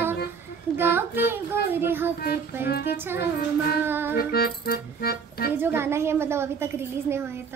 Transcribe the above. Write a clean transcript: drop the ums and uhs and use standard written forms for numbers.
गाँव के गोरिहा पीपल के छाँव मा। ये जो गाना है, मतलब अभी तक रिलीज नहीं होए हे,